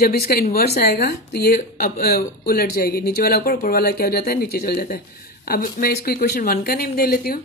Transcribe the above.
जब इसका इन्वर्स आएगा तो ये अब उलट जाएगी, नीचे वाला ऊपर, ऊपर वाला क्या हो जाता है, नीचे चल जाता है। अब मैं इसको इक्वेशन 1 का नेम दे लेती हूँ।